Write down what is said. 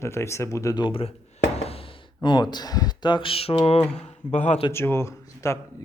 Та й все буде добре. От. Так що багато чого так.